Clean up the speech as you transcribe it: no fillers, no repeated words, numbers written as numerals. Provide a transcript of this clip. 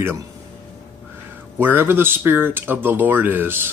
Wherever the Spirit of the Lord is,